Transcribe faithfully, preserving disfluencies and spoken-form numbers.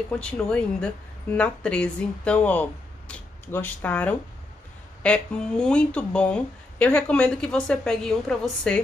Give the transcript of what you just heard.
Continua ainda na treze. Então, ó, gostaram? É muito bom. Eu recomendo que você pegue um pra você.